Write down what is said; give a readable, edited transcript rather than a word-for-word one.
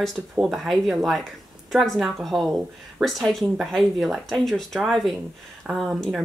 To poor behavior like drugs and alcohol, risk-taking behavior like dangerous driving,